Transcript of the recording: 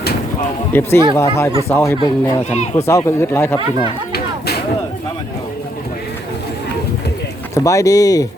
FC ว่าทายผู้สาวให้เบิ่งแนวฉันผู้สาวก็อึดหลายครับพี่น้อง สบายดี